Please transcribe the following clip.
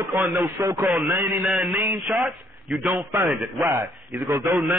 On those so-called 99 name charts, you don't find it. Why? It's because those